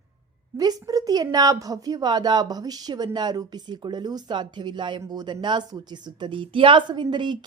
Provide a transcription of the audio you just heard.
ವಿಸ್ಮೃತಿಯನ್ನ ಭವ್ಯವಾದ ಭವಿಷ್ಯವನ್ನ ರೂಪಿಸಿಕೊಳ್ಳಲು ಸಾಧ್ಯವಿಲ್ಲ ಎಂಬುದನ್ನು ಸೂಚಿಸುತ್ತದೆ. ಇತಿಹಾಸವೆಂದರೆ.